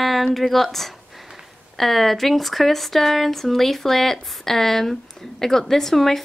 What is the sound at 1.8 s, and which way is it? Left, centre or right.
Speech, centre.